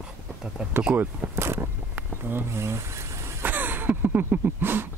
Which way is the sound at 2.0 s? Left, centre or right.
Right.